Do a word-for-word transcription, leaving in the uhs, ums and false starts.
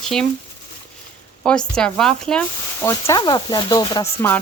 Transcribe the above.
Чим? Ось ця вафля. Оця вафля добра, смачна.